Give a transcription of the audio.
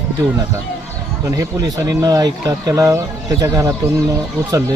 देऊ नका. पण हे पोलिसांनी न ऐकता त्याला त्याच्या घरातून उचलले.